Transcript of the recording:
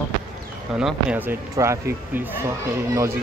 होइन। यहाँ चाहिँ ट्राफिक पुलिस छ, यही नजिक।